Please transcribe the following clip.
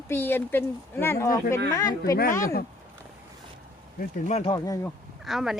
ปีอันเป็นนั่นออกเป็นม่านเป็นม่าน เป็นม่านทองยังอยู่ เอาบัดนี้